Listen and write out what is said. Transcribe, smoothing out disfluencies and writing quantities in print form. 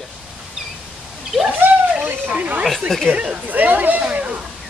He's totally showing off. He likes the kids. He's totally showing off.